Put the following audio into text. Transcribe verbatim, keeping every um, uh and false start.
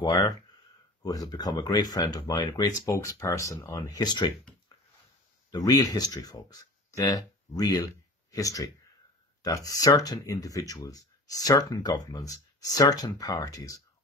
Maguire, who has become a great friend of mine, a great spokesperson on history. The real history, folks, the real history. That certain individuals, certain governments, certain parties